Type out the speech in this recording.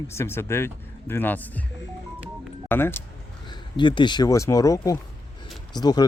79 12. 2008 року з двох.